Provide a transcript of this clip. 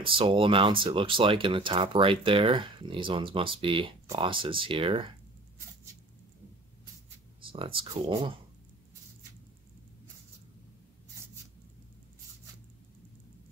Soul amounts, it looks like, in the top right there. And these ones must be bosses here. So that's cool.